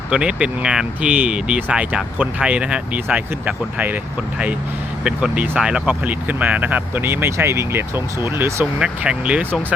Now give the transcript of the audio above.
ตัวนี้เป็นงานที่ดีไซน์จากคนไทยนะฮะดีไซน์ขึ้นจากคนไทยเลยคนไทยเป็นคนดีไซน์แล้วก็ผลิตขึ้นมานะครับ ตัวนี้ไม่ใช่winglet ทรงศูนย์หรือทรงนักแข่งหรือทรงส